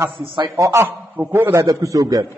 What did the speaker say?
Khasisay oo ah rukuucda haddaad ku soo gaarto.